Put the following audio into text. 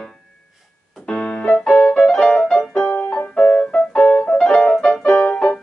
(no speech)